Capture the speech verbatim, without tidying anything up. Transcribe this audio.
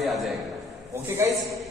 आ जाएगा। Okay guys.